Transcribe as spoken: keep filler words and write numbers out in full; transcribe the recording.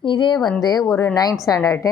இதே வந்து ஒரு நைன்த் ஸ்டாண்டர்டு.